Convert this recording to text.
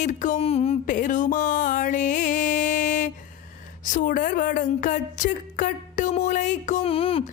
நிற்கும் பெருமாளே. சுடர்வடங்கச்சு கட்டு முளைக்கும்.